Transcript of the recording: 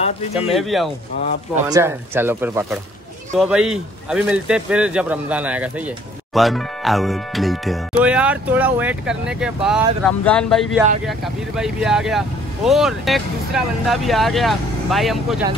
अच्छा मैं भी आऊँ? हाँ, आपको अच्छा चलो फिर पकड़ो। तो भाई अभी मिलते हैं फिर जब रमजान आएगा, सही है। 1 hour later. तो यार थोड़ा वेट करने के बाद रमजान भाई भी आ गया, कबीर भाई भी आ गया और एक दूसरा बंदा भी आ गया। भाई हमको जानते।